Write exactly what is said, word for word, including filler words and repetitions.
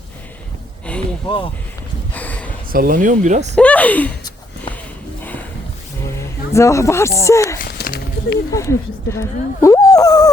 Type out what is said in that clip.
Oha. Sallanıyor mu biraz? Zobaczcie. Chodźmy wszyscy razem.